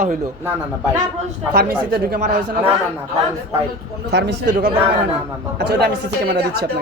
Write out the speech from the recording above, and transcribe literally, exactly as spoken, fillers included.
হইলো? না না না, বাইরে। ফার্মেসিতে ঢুকে মারা হয়েছে না? না না না, ফার্মেসি বাইরে। ফার্মেসিতে ঢোকার পর মারা না? না, না, না, না। আচ্ছা, ওটা আমি সিসি ক্যামেরা দিচ্ছি আপনাকে।